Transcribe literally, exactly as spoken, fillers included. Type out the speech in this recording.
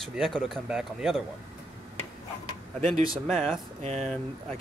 For the echo to come back on the other one. I then do some math, and I